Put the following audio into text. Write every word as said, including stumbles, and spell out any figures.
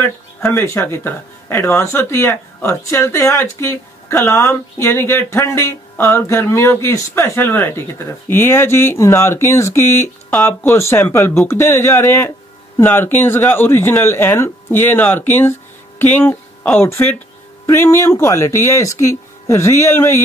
हमेशा की तरह एडवांस होती है। और चलते हैं आज की कलाम यानी कि ठंडी और गर्मियों की स्पेशल वैरायटी की तरफ। ये है जी नारकिन्स की आपको सैंपल बुक देने जा रहे हैं। नारकिन्स का ओरिजिनल एन, ये नारकिन्स king outfit, premium quality है इसकी। रियल में।